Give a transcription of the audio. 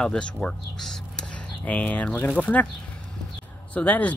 How this works. And we're going to go from there. So that is